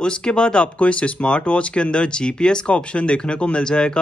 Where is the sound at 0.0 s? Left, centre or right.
Left.